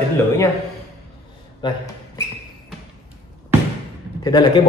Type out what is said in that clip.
Chỉnh lưỡi nha. Đây. Thì đây là cái bộ.